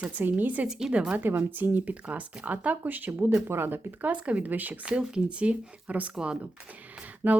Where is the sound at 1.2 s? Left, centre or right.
Right.